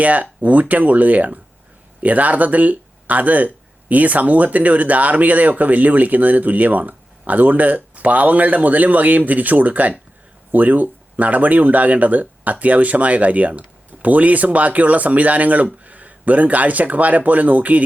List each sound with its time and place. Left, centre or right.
0.0 s speech: right